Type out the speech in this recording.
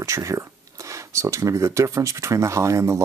Here. So it's going to be the difference between the high and the low.